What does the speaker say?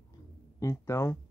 Então,